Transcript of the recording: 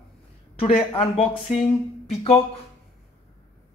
Today unboxing peacock.